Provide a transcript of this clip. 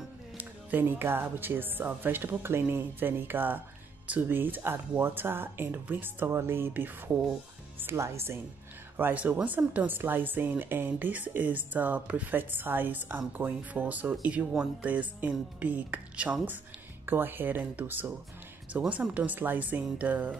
vinegar, which is vegetable cleaning vinegar, to it. Add water and rinse thoroughly before slicing. Right, so once I'm done slicing, and this is the preferred size I'm going for, so if you want this in big chunks, go ahead and do so. So once I'm done slicing the